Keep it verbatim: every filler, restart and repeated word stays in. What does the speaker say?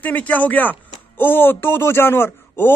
में क्या हो गया? ओह, दो दो जानवर। ओ।